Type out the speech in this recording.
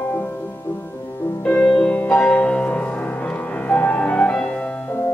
(no speech)